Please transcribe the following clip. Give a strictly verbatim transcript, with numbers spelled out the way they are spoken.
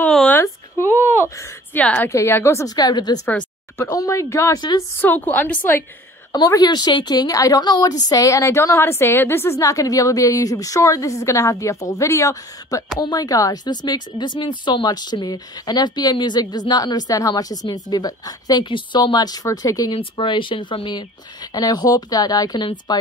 That's cool. So yeah, okay, yeah, go subscribe to this person. But oh my gosh, it is so cool. I'm just like, I'm over here shaking. I don't know what to say, and I don't know how to say it. This is not gonna be able to be a YouTube short. This is gonna have to be a full video. But oh my gosh, this makes, this means so much to me. And F B A Music does not understand how much this means to me, but thank you so much for taking inspiration from me. And I hope that I can inspire